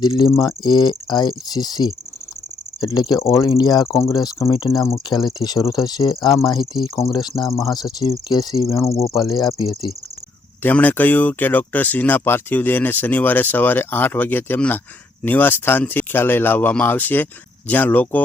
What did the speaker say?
દિલ્હીમાં એઆઈસીસી એટલે કે ઓલ ઇન્ડિયા કોંગ્રેસ કમિટીના મુખ્યાલયથી શરૂ થશે. આ માહિતી કોંગ્રેસના મહાસચિવ કેસી વેણુગોપાલે આપી હતી. તેમણે કહ્યું કે ડોક્ટર સિંહના પાર્થિવ દેહને શનિવારે સવારે 8 વાગ્યે તેમના નિવાસસ્થાનથી મુખ્યાલય લાવવામાં આવશે, જ્યાં લોકો.